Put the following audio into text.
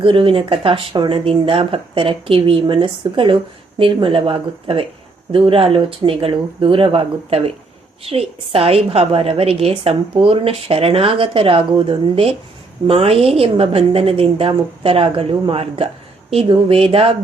ಗುರುವಿನ ಕಥಾಶ್ರವಣದಿಂದ ಭಕ್ತರ ಕಿವಿ ಮನಸ್ಸುಗಳು ನಿರ್ಮಲವಾಗುತ್ತವೆ, ದೂರಾಲೋಚನೆಗಳು ದೂರವಾಗುತ್ತವೆ. ಶ್ರೀ ಸಾಯಿಬಾಬಾರವರಿಗೆ ಸಂಪೂರ್ಣ ಶರಣಾಗತರಾಗುವುದೊಂದೇ ಮಾಯೆ ಎಂಬ ಬಂಧನದಿಂದ ಮುಕ್ತರಾಗಲು ಮಾರ್ಗ. ಇದು.